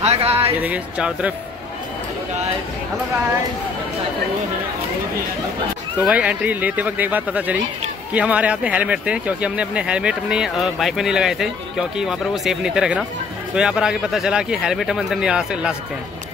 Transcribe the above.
ये देखिए चारों तरफ। तो भाई एंट्री लेते वक्त एक बात पता चली कि हमारे हाथ में हेलमेट थे, क्योंकि हमने अपने हेलमेट अपने बाइक में नहीं लगाए थे, क्योंकि वहाँ पर वो सेफ नहीं थे रखना। तो यहाँ पर आके पता चला कि हेलमेट हम अंदर नहीं ला सकते हैं।